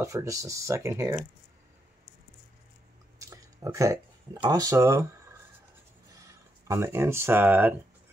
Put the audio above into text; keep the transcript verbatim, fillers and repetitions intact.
For just a second here. Okay, and also on the inside,